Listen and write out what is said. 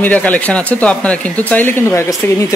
Collection আছে, তো আপনারা কিন্তু চাইলে কিন্তু ভাইয়ের কাছ থেকে নিতে।